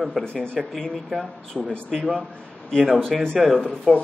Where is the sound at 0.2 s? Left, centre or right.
Centre.